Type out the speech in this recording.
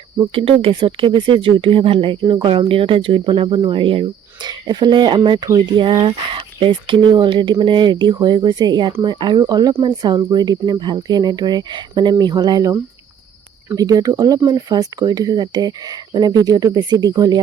মোক কিন্তু গেছতকৈ বেছি জুইটোহে ভাল লাগে, কিন্তু গৰম দিনতহে জুইত বনাব নোৱাৰি। আৰু এইফালে আমাৰ থৈ দিয়া পেষ্টখিনিও অলৰেডি মানে ৰেডি হৈ গৈছে। ইয়াত মই আৰু অলপমান চাউল গুড়ি দি পিনে ভালকৈ এনেদৰে মানে মিহলাই ল'ম। ভিডিঅ'টো অলপমান ফাষ্ট কৰি দিছোঁ, যাতে মানে ভিডিঅ'টো বেছি দীঘলীয়া।